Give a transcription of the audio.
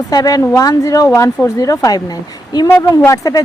710 14059। Imo এবং হোয়াটসঅ্যাপে।